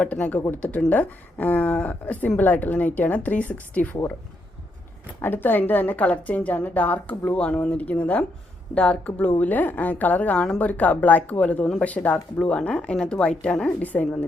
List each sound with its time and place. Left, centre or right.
0.0 s speech: left
5.2 s a woman's voice: left